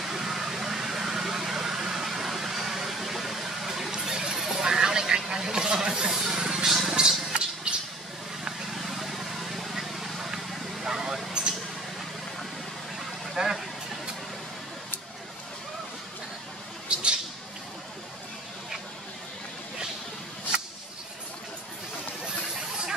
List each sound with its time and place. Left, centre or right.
0.0 s vehicle: centre
3.9 s a sound: centre
7.0 s music: centre
8.7 s vehicle: centre
13.4 s vehicle: centre
16.9 s a sound: right